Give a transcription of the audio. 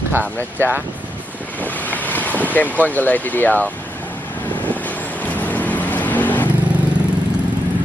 ขามนะจ๊ะ เข้มข้นกันเลยทีเดียว